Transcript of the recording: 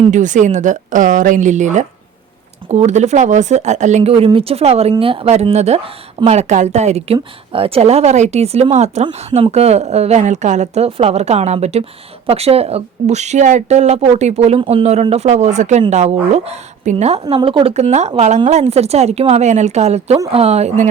Induce ചെയ്യുന്നത് rain ലില്ലിയിൽ. കൂടുതൽ flowers അല്ലെങ്കിൽ ഒരുമിച്ച് ഫ്ലവറിങ് വരുന്നത് മഴക്കാലത്തായിരിക്കും. ചില വെറൈറ്റീസിൽ മാത്രം നമുക്ക് വേനൽക്കാലത്ത് ഫ്ലവർ കാണാൻ പറ്റും. പക്ഷേ ബുഷിയായിട്ടുള്ള പോട്ടിൽ പോലും ഒന്നോ രണ്ടോ ഫ്ലവേഴ്സൊക്കെ ഉണ്ടാവുള്ളൂ. പിന്നെ നമ്മൾ കൊടുക്കുന്ന വളങ്ങളനുസരിച്ചായിരിക്കും ആ വേനൽക്കാലത്തും.